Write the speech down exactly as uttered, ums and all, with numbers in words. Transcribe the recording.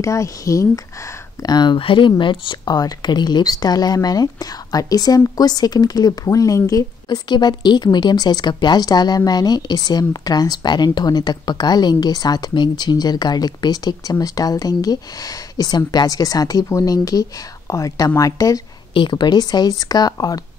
हींग, हरी मिर्च और कड़ी लीव्स डाला है मैंने और इसे हम कुछ सेकंड के लिए भून लेंगे। उसके बाद एक मीडियम साइज़ का प्याज डाला है मैंने, इसे हम ट्रांसपेरेंट होने तक पका लेंगे। साथ में एक ginger garlic paste एक चम्मच डाल देंगे, इसे हम प्याज के साथ ही भूनेंगे। और टमाटर एक बड़े साइज़ का और।